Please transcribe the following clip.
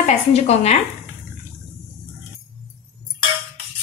பிசைஞ்சுக்கோங்க.